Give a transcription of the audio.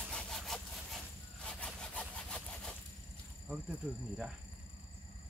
Thôi từ từ nghỉ đã.